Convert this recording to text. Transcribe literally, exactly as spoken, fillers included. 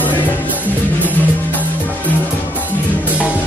(no speech)